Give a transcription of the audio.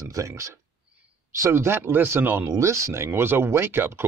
And things. So that lesson on listening was a wake-up call.